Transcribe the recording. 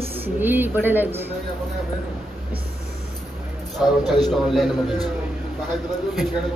C, ବଢ଼ିଆ ଲାଗୁଛି। 139 ଟଙ୍କା ଅନଲାଇନ୍ ମଗେଇଛି।